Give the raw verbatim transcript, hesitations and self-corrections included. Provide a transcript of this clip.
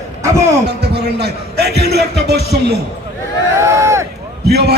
এবং জানতে পারেন নাই, এখানেও একটা বৈষম্য। প্রিয় ভাই।